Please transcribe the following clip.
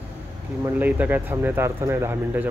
की म्हणलं इथं काय थांबण्यात अर्थ नाही 10 मिनटाच्या.